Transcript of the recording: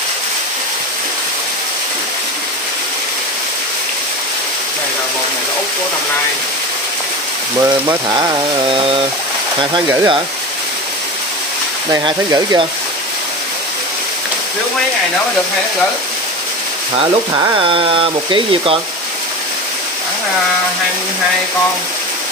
Này là bột này là út của năm nay. Mới thả 2 tháng rưỡi hả? Này 2 tháng rưỡi chưa? Thiếu mấy ngày nữa mới được 2 tháng rưỡi. Thả lúc thả 1 ký nhiêu con? Khoảng 22 con.